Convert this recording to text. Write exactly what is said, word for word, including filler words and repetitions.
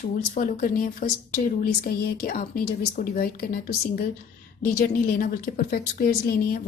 Rules follow करने हैं। First rule इसका ये है कि आपने जब इसको डिवाइड करना है तो सिंगल डिजिट नहीं लेना बल्कि परफेक्ट स्क्वायर्स लेने हैं।